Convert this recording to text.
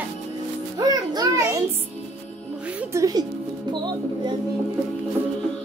Three. 3, 4, 3, I mean.